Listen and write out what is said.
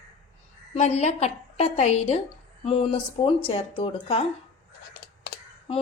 നല്ല കട്ട തൈര് 3 സ്പൂൺ ചേർത്ത് കൊടുക്കാം.